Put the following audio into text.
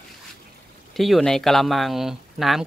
ที่อยู่ในกระมังน้ำ